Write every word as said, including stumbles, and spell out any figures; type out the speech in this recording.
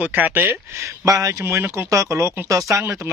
ខូចខាតទេ។ បាទ ហើយជាមួយនឹងកុងទ័រគីឡូ កុងទ័រសាំងនៅ។